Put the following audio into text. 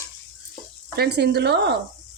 friends, ఇందులో